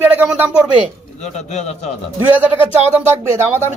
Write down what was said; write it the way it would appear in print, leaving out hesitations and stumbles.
এটা কেমন দাম পড়বে? জোড়াটা 2000 চাওয়া দাম। 2000 টাকা চাওয়া দাম থাকবে, দামাদামি।